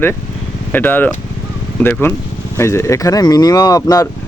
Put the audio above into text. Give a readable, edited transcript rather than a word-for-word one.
এটার দেখুন, এই যে এখানে মিনিমাম আপনার